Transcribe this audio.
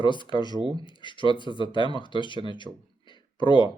Розкажу, що це за тема, хто ще не чув. Про